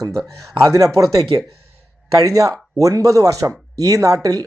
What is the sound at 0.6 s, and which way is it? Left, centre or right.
Speech, right.